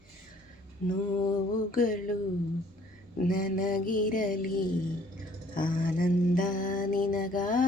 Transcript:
ನೋವುಗಳು ನನಗಿರಲಿ, ಆನಂದ ನಿನಗ.